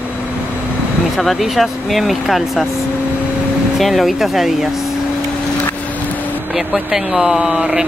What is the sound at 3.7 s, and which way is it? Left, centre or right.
Speech, centre.